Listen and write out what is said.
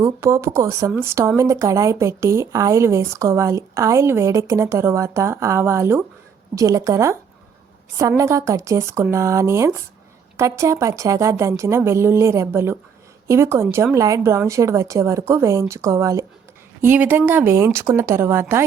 పోపు కోసం స్టవ్ మీద కడాయి పెట్టి ఆయిల్ వేసుకోవాలి. ఆయిల్ వేడెక్కిన తరువాత ఆవాలు, జీలకర్ర, సన్నగా కట్ చేసుకున్న ఆనియన్స్, కచ్చా పచ్చాగా దంచిన వెల్లుల్లి రెబ్బలు, ఇవి కొంచెం light brown shade వచ్చే వరకు వేయించుకోవాలి. ఈ విధంగా వేయించుకున్న తర్వాత.